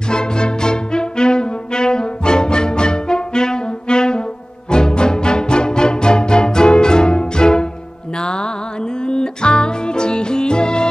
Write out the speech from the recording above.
나는 알지요.